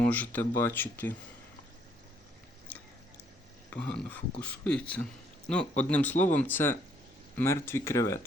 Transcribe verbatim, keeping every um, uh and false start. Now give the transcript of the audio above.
Можете бачити, погано фокусується. Ну, одним словом, це мертві креветки.